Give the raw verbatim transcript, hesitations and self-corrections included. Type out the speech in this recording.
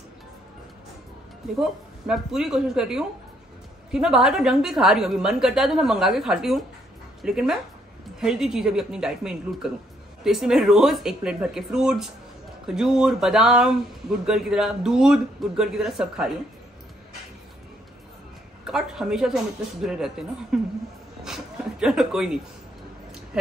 देखो मैं पूरी कोशिश कर रही हूँ कि मैं बाहर का जंक भी खा रही हूँ, अभी मन करता है तो मैं मंगा के खाती हूँ, लेकिन मैं हेल्दी चीज़ें भी अपनी डाइट में इंक्लूड करूँ। तो इसलिए मैं रोज़ एक प्लेट भर के फ्रूट्स, खजूर, बादाम, गुड गर्ल की तरह दूध, गुड गर्ल की तरह सब खा रही हूँ। काश हमेशा से हम इतने सुधरे रहते ना। चलो कोई नहीं।